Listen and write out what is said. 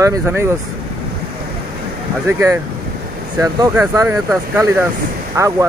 Mis amigos, así que se antoja estar en estas cálidas aguas.